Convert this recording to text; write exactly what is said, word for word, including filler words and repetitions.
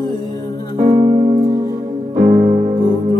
Oh,